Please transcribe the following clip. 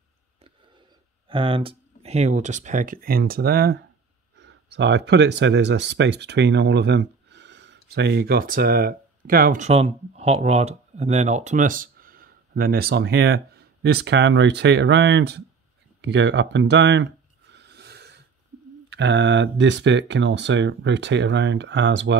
And here we'll just peg into there. So I've put it so there's a space between all of them. So you got Galvatron, Hot Rod, and then Optimus, and then this on here. This can rotate around, can go up and down. This bit can also rotate around as well.